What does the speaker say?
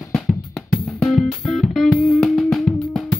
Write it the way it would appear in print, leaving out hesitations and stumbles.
(no speech)